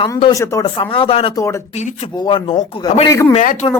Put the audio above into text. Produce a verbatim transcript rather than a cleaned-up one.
സന്തോഷത്തോടെ സമാധാനത്തോടെ തിരിച്ചു പോവാൻ നോക്കുക. അപ്പോഴേക്കും മാറ്റർ.